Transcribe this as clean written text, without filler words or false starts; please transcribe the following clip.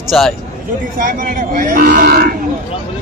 চাই।